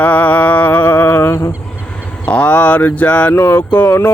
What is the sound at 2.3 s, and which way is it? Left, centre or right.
Speech, centre.